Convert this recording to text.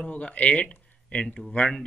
होगा 8 इंटू 1।